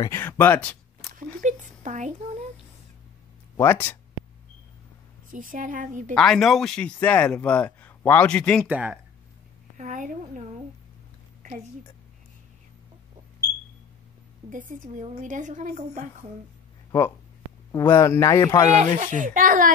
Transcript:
But Have you been spying on us? What? She said, have you been... I know what she said, but why would you think that? I don't know. Because you... This is weird. We just want to go back home. Well, now you're part of my mission. That's